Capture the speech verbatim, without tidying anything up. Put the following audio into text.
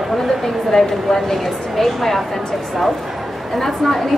One of the things that I've been blending is to make my authentic self, and that's not anything.